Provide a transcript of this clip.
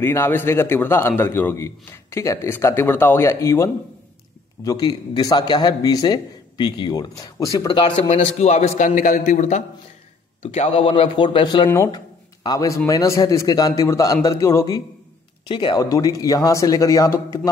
ऋण आवेश रहेगा, तीव्रता अंदर की ओर होगी। ठीक है, तो इसका तीव्रता हो गया E1, जो कि दिशा क्या है, B से P की ओर। उसी प्रकार से -Q आवेश का निकाले तीव्रता, तो क्या होगा 1/4 एप्सिलॉन नोट, आवेश माइनस है तो इसके कारण तीव्रता अंदर की ओर होगी। ठीक है, और दूरी यहां से लेकर यहां तो कितना